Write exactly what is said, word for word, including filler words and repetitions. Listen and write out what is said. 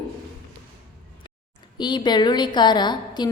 ಈ ಬೆಳ್ಳುಳ್ಳಿ ಖಾರ.